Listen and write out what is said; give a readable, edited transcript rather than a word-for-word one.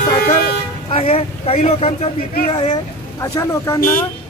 साखर आहे, काही लोकांचा BP आहे, अशा लोकांना.